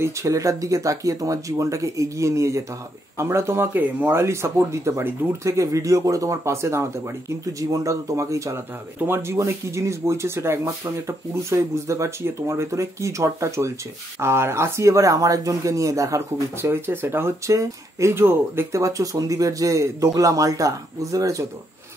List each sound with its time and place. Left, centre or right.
0.0 s speech: right
9.0 s speech: right
16.6 s speech: right
18.8 s speech: right